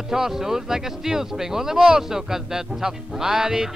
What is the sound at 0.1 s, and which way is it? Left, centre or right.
Speech, centre.